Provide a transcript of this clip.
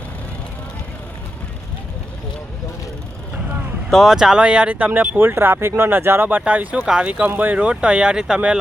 તો ચાલો, અહીંયાથી તમને ફૂલ ટ્રાફિકનો નજારો બતાવીશું, કાવી કંબોઈ રોડ. તો અહીંયાથી તમે.